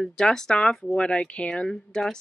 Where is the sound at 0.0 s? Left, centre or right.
Centre.